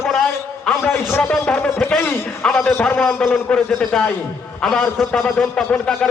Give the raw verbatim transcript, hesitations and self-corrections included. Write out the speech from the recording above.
নয়, আমরা এই সনাতন ধর্ম থেকেই আমাদের ধর্ম আন্দোলন করে যেতে চাই। আমার শ্রদ্ধাভাজন তপন কাকার।